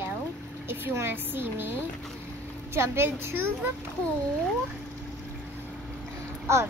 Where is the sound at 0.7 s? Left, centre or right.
Right.